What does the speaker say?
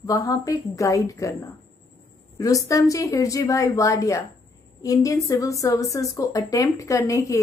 वहां पे गाइड करना। Rustomjee Hirjibhai Wadia Indian civil services को अटेम्प्ट करने के